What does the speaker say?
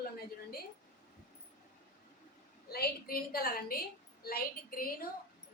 ఉన్నాయి చూడండి. Light green colour అండి. Light green.